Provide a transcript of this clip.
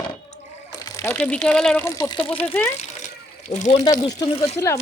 কালকে বিকালবেলা এরকম পড়তে বসেছে, বোনটা দুষ্টুমি করছিল।